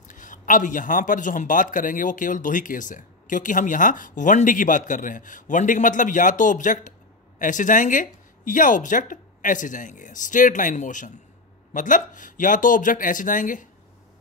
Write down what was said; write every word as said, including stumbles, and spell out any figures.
अब यहां पर जो हम बात करेंगे वो केवल दो ही केस है, क्योंकि हम यहां वन डी की बात कर रहे हैं। वन डी का मतलब या तो ऑब्जेक्ट ऐसे जाएंगे या ऑब्जेक्ट ऐसे जाएंगे, straight line motion मतलब या तो ऑब्जेक्ट ऐसे जाएंगे।